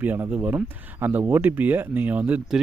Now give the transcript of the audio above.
ஆனது வரும். அந்த ஓடிபியை நீங்கள் வந்து திருப்பி.